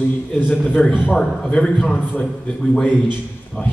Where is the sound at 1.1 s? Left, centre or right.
Centre.